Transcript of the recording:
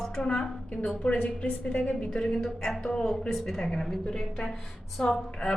না, কিন্তু উপরে যে ক্রিস্পি থাকে ভিতরে কিন্তু এত ক্রিস্পি থাকে না, ভিতরে একটা সফট।